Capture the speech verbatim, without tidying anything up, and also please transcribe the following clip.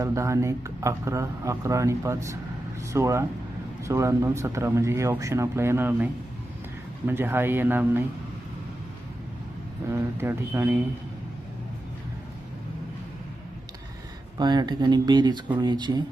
दहा आणि एक अकरा, अकरा आणि पाच सोळा, सोळा आणि दोन सतरा. म्हणजे हे ऑप्शन आपला येणार नाही, म्हणजे हा येणार नाही. त्या ठिकाणी पहा, या ठिकाणी बेरीज करू याची.